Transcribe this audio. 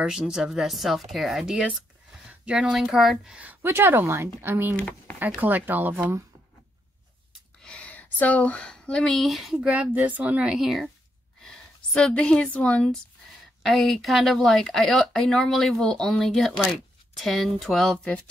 Versions of the Selfcare Ideas journaling card, which I don't mind. I mean, I collect all of them. So let me grab this one right here. So these ones, I kind of like, I normally will only get like 10, 12, 15.